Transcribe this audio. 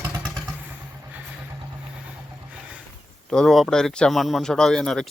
તો જો આપણે રિક્ષા માંડ માંડ ચડાવીએ અને.